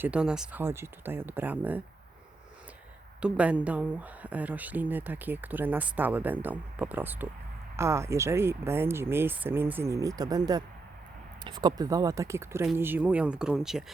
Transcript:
Się do nas wchodzi tutaj od bramy. Tu będą rośliny takie, które na stałe będą po prostu. A jeżeli będzie miejsce między nimi, to będę wkopywała takie, które nie zimują w gruncie.